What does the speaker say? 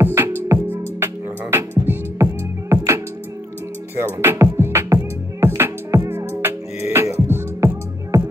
Uh-huh. Tell 'em. Yeah.